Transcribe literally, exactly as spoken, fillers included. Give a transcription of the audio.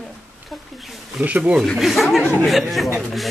Proszę włożyć.